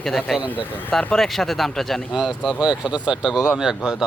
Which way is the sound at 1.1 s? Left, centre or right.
Centre.